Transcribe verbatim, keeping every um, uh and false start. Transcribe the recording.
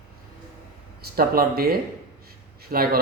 Stapler দিয়ে সেলাই করা।